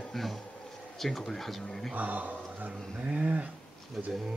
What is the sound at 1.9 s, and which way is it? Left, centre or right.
Speech, right.